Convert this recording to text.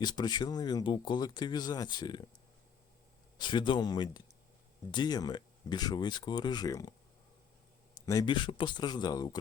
І спричинений він був колективізацією, свідомими діями більшовицького режиму. Найбільше постраждали.